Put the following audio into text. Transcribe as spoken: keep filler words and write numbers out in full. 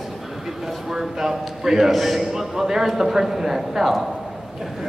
Would be the best word without breaking Yes. ratings. Well, well, there is the person that fell.